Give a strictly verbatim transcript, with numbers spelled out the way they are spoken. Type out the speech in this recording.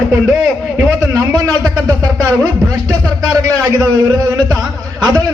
ಮಾಡಿಕೊಂಡು ಇವತ್ತು ನಮ್ಮನ್ನ ಆಳ್ತಕ್ಕಂಥ ಸರ್ಕಾರಗಳು ಭ್ರಷ್ಟ ಸರ್ಕಾರಗಳೇ ಆಗಿದಾವೆ ವಿರುದ್ಧ. ಅದರಲ್ಲಿ.